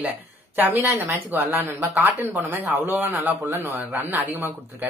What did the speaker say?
ஷமினா இந்த மேட்சுக்கு வரலாம் நண்பா. காட்டன் போன மேட்ச் அவ்வளோவா நல்லா போடல, ரன் அதிகமா கொடுத்துருக்காரு.